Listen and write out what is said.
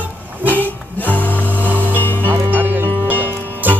あれが有名だ。